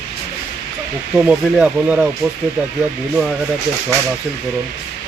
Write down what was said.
উক্ত মহফিলে আপনারা উপস্থিত থাকিয়া দিন ও আখেরাতে সওয়াব হাসিল করুন।